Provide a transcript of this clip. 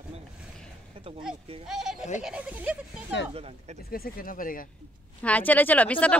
इसको ऐसे करना पड़ेगा। हाँ, चलो, चलो, mister.